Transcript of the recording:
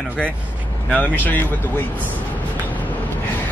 Okay, now let me show you with the weights.